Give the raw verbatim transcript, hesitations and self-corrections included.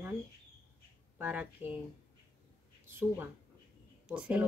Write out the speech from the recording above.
Para que suban. Porque Sí.